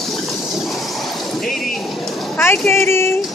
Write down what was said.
Katie. Hi, Katie.